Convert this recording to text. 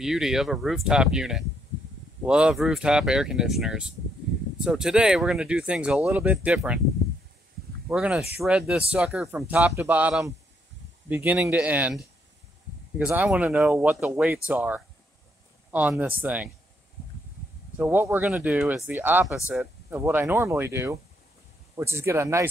Beauty of a rooftop unit. Love rooftop air conditioners. So today we're going to do things a little bit different. We're going to shred this sucker from top to bottom, beginning to end, because I want to know what the weights are on this thing. So what we're going to do is the opposite of what I normally do, which is get a nice